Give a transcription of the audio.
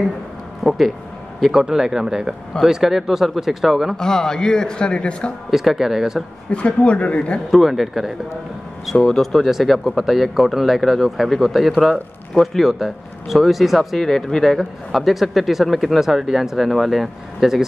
Okay, ये cotton Lycra में रहेगा। हाँ। तो इसका रेट तो सर कुछ एक्स्ट्रा होगा ना? हाँ, ये एक्स्ट्रा रेट है इसका। इसका क्या रहेगा सर? इसका 200 रेट है। 200 का रहेगा। सो दोस्तों जैसे कि आपको पता ही है कॉटन लाइक्रा जो फैब्रिक होता है ये थोड़ा कॉस्टली होता है, सो इस हिसाब से ही रेट भी रहेगा। आप देख सकते हैं टी शर्ट में कितने सारे डिजाइन रहने वाले हैं, जैसे कि।